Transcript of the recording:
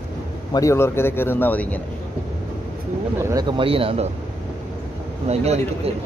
മടിയുള്ളവർക്ക് ഇതൊക്കെ കയറി നിന്നാൽ മതി ഇങ്ങനെ. കണ്ടോ? ഇവരൊക്കെ മടിയനാ കണ്ടോ, ഇങ്ങനെ നിൽക്കത്തേ.